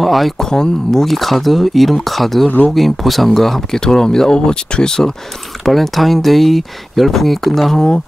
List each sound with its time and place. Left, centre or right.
0.0 s speech: centre
0.4 s speech: centre
1.0 s speech: centre
3.3 s speech: centre
5.7 s speech: centre